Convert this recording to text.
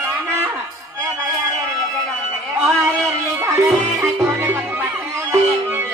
ए भाई, अरे, अरे, ले जाओ। अरे, अरे, ले जाओ।